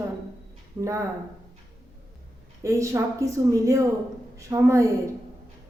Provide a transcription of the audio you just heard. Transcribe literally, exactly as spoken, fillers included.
না। এই সব কিছু মিলেও সময়ের।